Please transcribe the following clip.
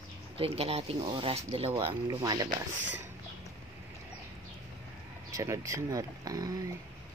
Tuwing kalahating oras, dalawa ang lumalabas. Sunod-sunod. Ay.